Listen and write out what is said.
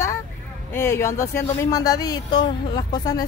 Yo ando haciendo mis mandaditos, las cosas necesarias.